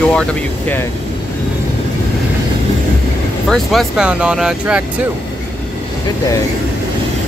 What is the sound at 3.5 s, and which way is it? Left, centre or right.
Speech, centre.